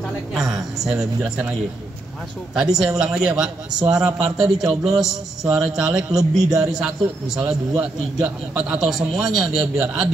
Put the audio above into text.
Nah, saya menjelaskan lagi. Tadi saya ulang lagi ya Pak, suara partai dicoblos, suara caleg lebih dari satu, misalnya 2, 3, 4 atau semuanya dia biar adil.